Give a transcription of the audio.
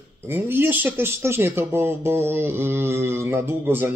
I jeszcze też nie to, bo na długo zanim